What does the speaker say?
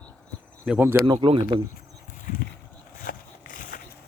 เดี๋ยวผมจะนกลงให้เบิ่ง